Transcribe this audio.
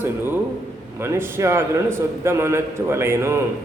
మనుష్యాదులను శుద్ధమనర్చు వలయను.